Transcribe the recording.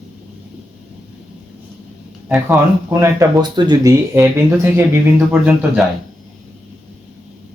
এখন কোন একটা বস্তু যদি এ বিন্দু থেকে বি বিন্দু পর্যন্ত যায়।